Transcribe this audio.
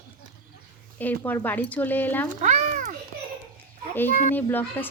এরপর বাড়ি চলে এলাম। এইখানে ব্লগটা।